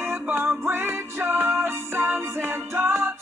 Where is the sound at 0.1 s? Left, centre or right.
Right.